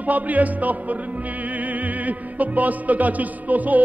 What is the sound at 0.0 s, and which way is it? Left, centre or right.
Music, right.